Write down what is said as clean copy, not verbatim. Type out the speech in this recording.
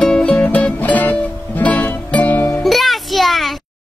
Gracias.